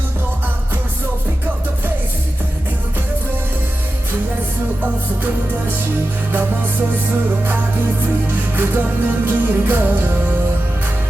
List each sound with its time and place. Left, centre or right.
8.3 s music: right